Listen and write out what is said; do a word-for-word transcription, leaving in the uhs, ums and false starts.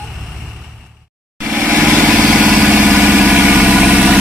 (no speech)